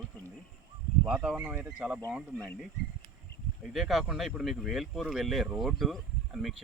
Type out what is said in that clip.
జరుగుతుంది. వాతావరణం అయితే చాలా బాగుంటుందండి. ఇదే కాకుండా ఇప్పుడు మీకు వేల్పూరు వెళ్ళే రోడ్డు అని మీకు.